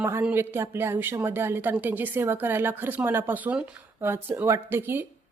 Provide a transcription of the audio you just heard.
महान व्यक्ती आपल्या आयुष्यामध्ये आलेत आणि त्यांची सेवा करायला खरंच मनापासून वाटतं की.